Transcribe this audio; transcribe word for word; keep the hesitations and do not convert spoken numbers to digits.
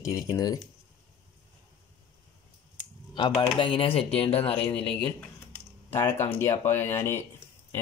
ചെയ്തിരിക്കുന്നത്. ആ ബൾബ് എങ്ങനെയാണ് സെറ്റ് ചെയ്യേണ്ടതെന്ന് അറിയുന്നില്ലെങ്കിൽ താഴെ കമൻറ്റ് ചെയ്യുക. അപ്പോൾ ഞാൻ.